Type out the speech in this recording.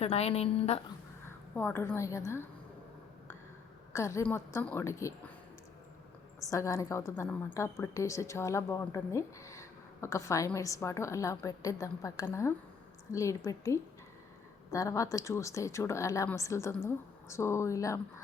కడాయి నిండా వాటర్ ఉన్నాయి కదా, కర్రీ మొత్తం ఉడికి సగానికి అవుతుంది అనమాట. అప్పుడు టేస్ట్ చాలా బాగుంటుంది. ఒక 5 మినిట్స్ పాటు అలా పెట్టేద్దాం పక్కన లీడ్ పెట్టి. తర్వాత చూస్తే చూడు ఎలా మసులుతుందో. సో ఇలా.